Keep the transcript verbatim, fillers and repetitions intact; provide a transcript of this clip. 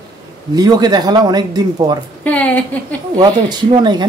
লিওকে দেখালাম অনেক দিন পর, হ্যাঁ। ওরা তো ছিল না এখানে।